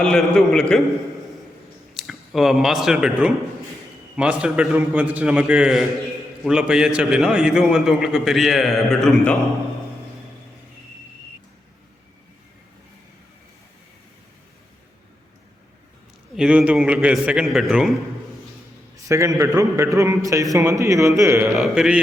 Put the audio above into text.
ஹாலில் உங்களுக்கு master bedroom. Master பெட்ரூமுக்கு வந்துட்டு நமக்கு உள்ளே போயாச்சு அப்படின்னா இதுவும் வந்து உங்களுக்கு பெரிய பெட்ரூம் தான். இது வந்து உங்களுக்கு second bedroom. Bedroom சைஸும் வந்து இது வந்து பெரிய.